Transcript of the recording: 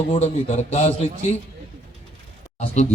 కూడా మీ దరఖాస్తులు ఇచ్చి అసలు.